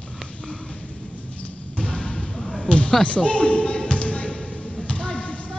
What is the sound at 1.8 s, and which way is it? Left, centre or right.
Basketball bounce, left.